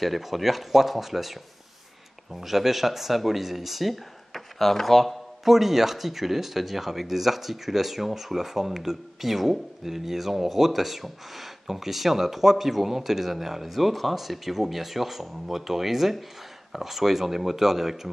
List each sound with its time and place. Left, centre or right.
0.0 s speech: centre
5.5 s speech: centre